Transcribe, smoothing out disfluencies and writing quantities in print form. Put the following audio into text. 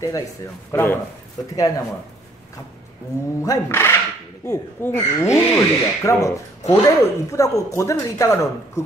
때가 있어요. 그러면 어떻게 하냐면 우하이 물려요. 이렇게. 꾹 꾹 물려. 그러면 그대로 이쁘다고 그대로 있다가는 그.